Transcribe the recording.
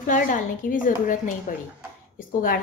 Flower डालने की भी ज़रूरत नहीं पड़ी। इसको गाढ़ा।